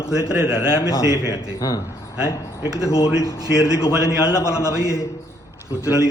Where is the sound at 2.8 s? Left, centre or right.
Left.